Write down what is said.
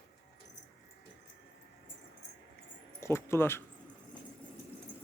Korktular.